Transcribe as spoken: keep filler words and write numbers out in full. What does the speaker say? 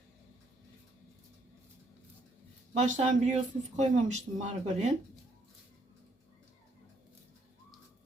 Baştan biliyorsunuz koymamıştım margarin.